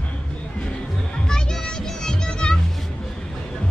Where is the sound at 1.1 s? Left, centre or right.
Centre.